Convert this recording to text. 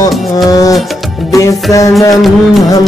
बेसनम।